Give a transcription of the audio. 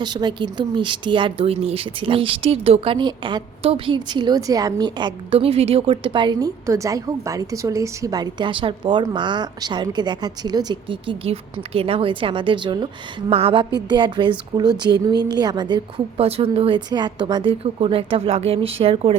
সময় কিন্তু মিষ্টি আর দই নিয়ে এসেছিলাম। মিষ্টির দোকানে এত ভিড় ছিল যে আমি একদমই ভিডিও করতে পারিনি। তো যাই হোক, বাড়িতে চলে এসেছি। বাড়িতে আসার পর মা সায়নকে দেখাচ্ছিল যে কি কি গিফট কেনা হয়েছে আমাদের জন্য। মা বাপির দেয়া ড্রেসগুলো জেনুইনলি আমাদের খুব পছন্দ হয়েছে, আর তোমাদেরকেও কোনো একটা ভ্লগে আমি শেয়ার করে।